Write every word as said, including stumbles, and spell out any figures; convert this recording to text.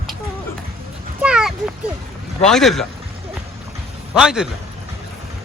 വാങ്ങി തരില്ല, വാങ്ങി തരില്ല.